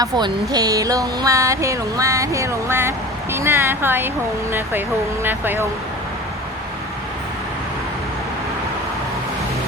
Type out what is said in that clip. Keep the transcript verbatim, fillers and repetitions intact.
ฝนเทลงมาเทลงมาเทลงมาให้หน้าคอยหงนะคอยหงนะคอยหง